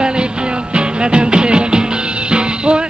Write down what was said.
Belépni a medencébe. Hol?